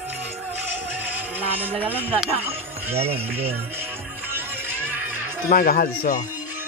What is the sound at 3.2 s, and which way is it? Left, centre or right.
Music, centre.